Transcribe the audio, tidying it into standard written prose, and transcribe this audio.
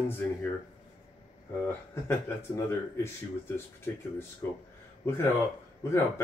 In here. That's another issue with this particular scope. Look at how